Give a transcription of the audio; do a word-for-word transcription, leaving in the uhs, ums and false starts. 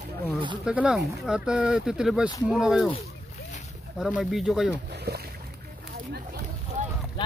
Oh, so, teka lang, at uh, titelevise muna kayo para may video kayo.